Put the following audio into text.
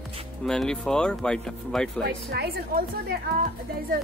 Mainly for white flies. White flies, and also there is a